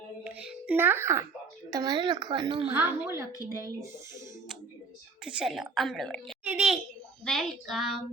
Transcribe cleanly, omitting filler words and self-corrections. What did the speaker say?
ના, તમારે લખવાનું. હા, હું લખી દઈશ. તો ચલો, હમણાં મળીએ દીદી. Welcome.